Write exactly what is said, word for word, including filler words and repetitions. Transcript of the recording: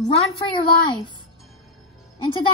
Run for your life. Into the